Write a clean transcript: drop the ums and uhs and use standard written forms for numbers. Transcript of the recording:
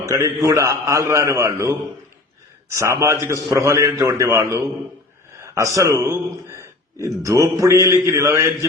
ఒక్కడికి కూడా ఆలరాని వాళ్ళు, సామాజిక స్పృహ లేనటువంటి వాళ్ళు, అసలు దోపిడీలకి నిలవేంచి.